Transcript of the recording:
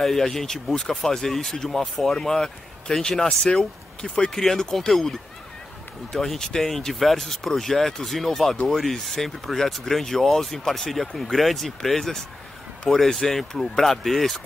E a gente busca fazer isso de uma forma que a gente nasceu, que foi criando conteúdo. Então a gente tem diversos projetos inovadores, sempre projetos grandiosos, em parceria com grandes empresas, por exemplo, Bradesco,